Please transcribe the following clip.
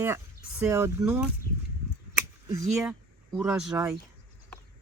Все одно є урожай.